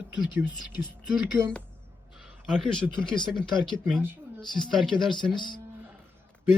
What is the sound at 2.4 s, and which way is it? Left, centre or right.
Speech, centre.